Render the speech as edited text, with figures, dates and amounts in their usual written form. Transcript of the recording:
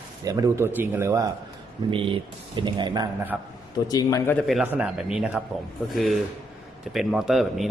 เดี๋ยวมาดูตัวจริงกันเลยว่ามันมีเป็นยังไงบ้างนะครับ ตัวจริงมันก็จะเป็นลักษณะแบบนี้นะครับผมก็คือ จะเป็นมอเตอร์แบบนี้